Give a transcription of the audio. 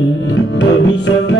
Evî şev.